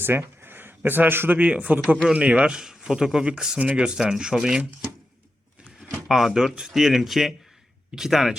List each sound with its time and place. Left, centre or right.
0.0 s a sound: right
0.9 s a man's voice: right
1.4 s speech: right; by 4.6 s centre
6.1 s speech: centre